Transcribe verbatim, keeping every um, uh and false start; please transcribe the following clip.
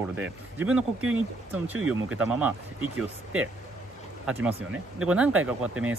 ろで、自分の呼吸にその注意を向けたまま息を吸って吐きますよね。で、これ何回かこうやって瞑